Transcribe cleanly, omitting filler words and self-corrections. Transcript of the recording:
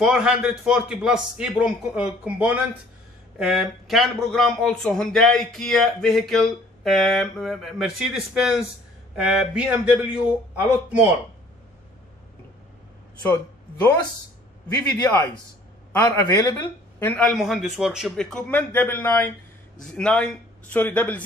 440 plus EEPROM component. Can program also Hyundai, Kia vehicle, Mercedes-Benz, BMW, a lot more. So those VVDIs are available in Al-Muhandis workshop equipment 999 sorry.